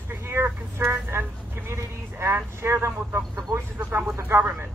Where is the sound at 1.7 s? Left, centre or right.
Right.